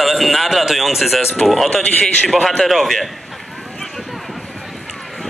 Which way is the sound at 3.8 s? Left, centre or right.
Centre.